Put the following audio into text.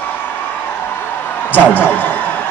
যাও।